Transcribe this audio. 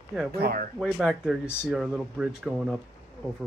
Yeah, car. Way back there you see our little bridge going up over